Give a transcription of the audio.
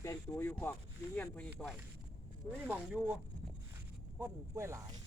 แต่งตัวอยู่คอกอยู่เฮียนพ่อใหญ่ต้อย บ่มีหม่องอยู่ คนควายหลาย